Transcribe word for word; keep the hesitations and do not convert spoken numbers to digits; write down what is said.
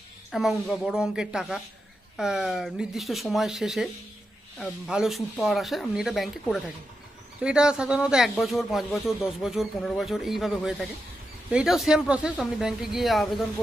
Amount বা বড় অঙ্কের টাকা নির্দিষ্ট সময় শেষে ভালো সুদ পাওয়ার আশায় আপনি এটা ব্যাংকে করে থাকেন। তো এটা সাধারণত এক বছর, পাঁচ বছর, দশ বছর, পনেরো বছর এইভাবে হয়ে থাকে। তো এটাও সেম প্রসেস, আপনি ব্যাংকে গিয়ে আবেদন।